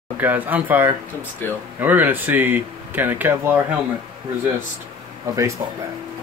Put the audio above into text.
Guys, I'm Fire. I'm Steel. And we're going to see can a Kevlar helmet resist a baseball bat.